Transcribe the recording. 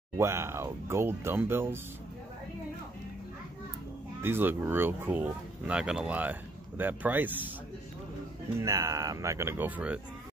Wow, gold dumbbells? These look real cool, not gonna lie. With that price? Nah, I'm not gonna go for it.